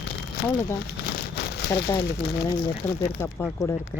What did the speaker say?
அவ்வளோதான். கரெக்டாக இல்லைங்களா? ஏன்னா இங்கே எத்தனை பேருக்கு அப்பா கூட இருக்கிறாங்க.